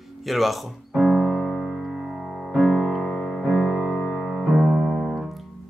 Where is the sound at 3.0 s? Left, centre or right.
Centre.